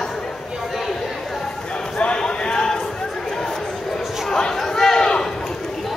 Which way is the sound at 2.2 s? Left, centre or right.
Centre.